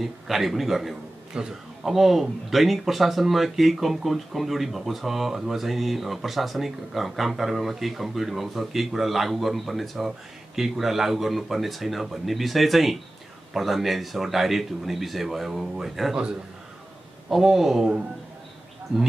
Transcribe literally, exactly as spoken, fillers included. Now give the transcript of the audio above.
कार्य पनि गर्ने हो। अब दैनिक प्रशासनमा केही कम कम कमजोरी भएको छ अथवा चाहिँ प्रशासनिक काम कारबाहीमा केही कमजोरी भएको छ, केही कुरा लागू गर्नुपर्ने छ, केही कुरा लागू गर्नुपर्ने छैन भन्ने विषय चाहिँ प्रधान न्यायाधीशसँग डाइरेक्ट हुने विषय भयो होइन। अब।